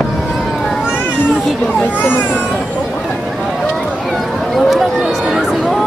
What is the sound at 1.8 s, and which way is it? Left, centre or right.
Speech, left.